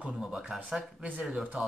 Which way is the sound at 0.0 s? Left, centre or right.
Centre.